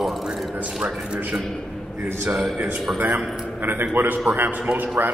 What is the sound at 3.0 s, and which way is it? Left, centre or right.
A man's voice, right.